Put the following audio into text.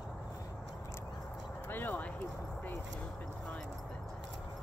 I know, I hate to say it, there's been times that.